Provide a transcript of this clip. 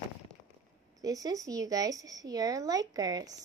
This is you guys, your likers.